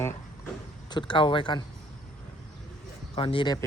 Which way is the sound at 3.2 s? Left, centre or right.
Centre.